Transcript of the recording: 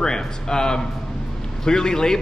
Clearly label.